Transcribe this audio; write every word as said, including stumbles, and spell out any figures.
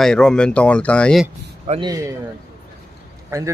ཡིན རོ མོན གཏོང བ ལ བཏང ཡིན ཨ ནི།